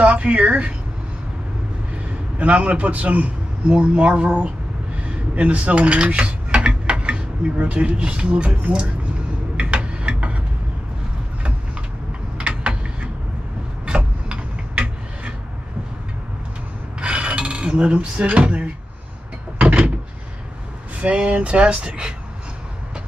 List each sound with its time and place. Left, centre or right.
0.0 s speech: right
2.3 s a man's voice: right
4.9 s mechanisms: right
7.5 s a man's voice: right
9.6 s tick-tock: right
12.4 s typing: right
13.8 s a sound: right
17.0 s filing: right
21.0 s speech: right